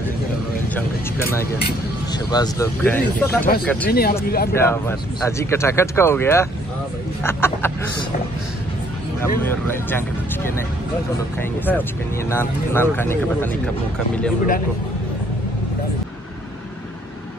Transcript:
जान का चिकन आ गया, शहबाज लोग खाएंगे। क्या बात, आज ही कटाकट का हो गया। हम और जान का चिकन है, हम लोग खाएंगे सब चिकन। ये नान खाने का पता नहीं कब मौका मिले हम लोग को।